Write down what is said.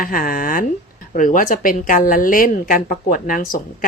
หาร หรือว่าจะเป็นการละเล่นการประกวดนางสงก